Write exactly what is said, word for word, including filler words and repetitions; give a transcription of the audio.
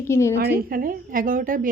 কিনে এনেছি। আর এখানে এগারোটা।